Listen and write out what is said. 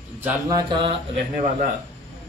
जालना का रहने वाला।